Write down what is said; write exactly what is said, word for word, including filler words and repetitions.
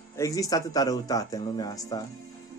Există atâta răutate în lumea asta.